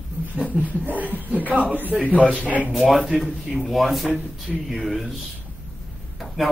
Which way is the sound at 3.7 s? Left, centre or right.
Centre.